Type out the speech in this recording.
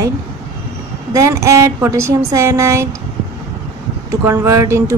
Then add potassium cyanide to convert into